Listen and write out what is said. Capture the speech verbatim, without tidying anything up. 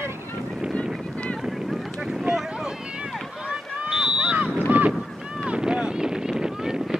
Second ball here, Mo.